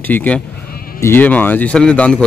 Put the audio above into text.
ठीक है, ये माँ है जी। सर, ने दांत।